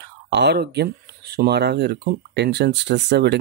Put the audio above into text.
ஆரோக்கியம் சுமாராக இருக்கும். டென்ஷன் ஸ்ட்ரெஸ்ஸை விடுங்க.